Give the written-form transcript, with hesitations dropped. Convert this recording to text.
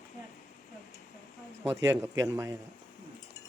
หัวเทียนก็เปลี่ยนใหม่แล้ว